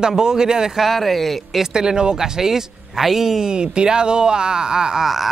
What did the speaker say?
Tampoco quería dejar este Lenovo K6 ahí tirado a